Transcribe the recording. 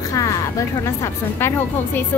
ค่ะ เบอร์โทรศัพท์ 086640